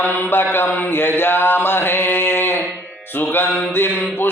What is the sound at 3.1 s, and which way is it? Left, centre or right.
Music, left.